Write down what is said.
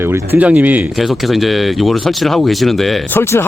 우리 팀장님이 계속해서 이제 이거를 설치를 하고 계시는데 설치를.